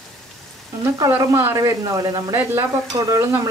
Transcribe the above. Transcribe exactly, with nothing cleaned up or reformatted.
ഒന്ന് കളറ് മാറി വരുന്ന പോലെ. നമ്മുടെ എല്ലാ പക്കോടകളും നമ്മൾ